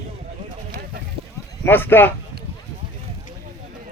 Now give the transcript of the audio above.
मस्त.